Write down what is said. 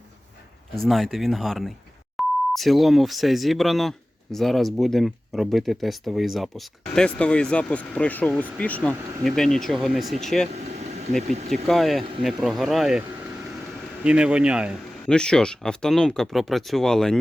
Знайте, він гарний. В цілому все зібрано. Зараз будемо робити тестовий запуск. Тестовий запуск пройшов успішно, ніде нічого не січе, не підтікає, не прогорає і не воняє. Ну що ж, автономка пропрацювала.